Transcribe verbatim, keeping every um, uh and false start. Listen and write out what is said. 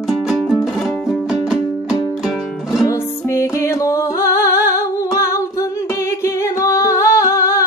Мыс па екен оу, алтын ба екен.